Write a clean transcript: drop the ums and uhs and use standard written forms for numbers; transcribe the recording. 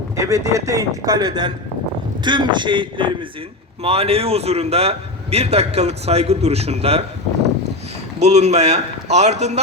Ebediyete intikal eden tüm şehitlerimizin manevi huzurunda bir dakikalık saygı duruşunda bulunmaya, ardından.